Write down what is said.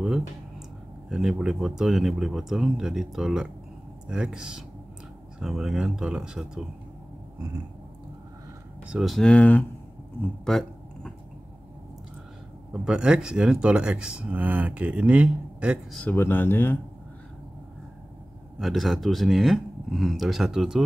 Yang ni boleh potong, yang ni boleh potong. Jadi tolak X sama dengan tolak 1. Seterusnya 4x, yang ni tolak X. Okey, ini X sebenarnya ada satu sini ya. Tapi satu tu.